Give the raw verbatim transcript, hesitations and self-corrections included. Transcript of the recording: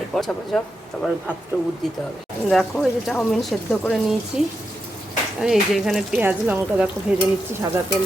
এরপর ঝাপাঝাপ তারপর ভাতটা উঠ দিতে হবে। দেখো, এই যে চাউমিন সেদ্ধ করে নিয়েছি। আর এই যে এখানে পেঁয়াজ লঙ্কা দেখো ভেজে নিচ্ছি সাদা তেল।